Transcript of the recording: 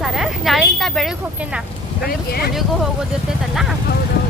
ನಾಳಿಂದ ಬೆಳಿಗ್ಗೆ ಹೋಗ್ತೇನ, ಸ್ಕೂಲಿಗೂ ಹೋಗೋದಿರ್ತೈತಲ್ಲ. ಹೌದು.